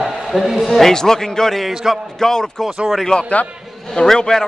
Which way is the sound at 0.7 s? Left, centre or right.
Centre.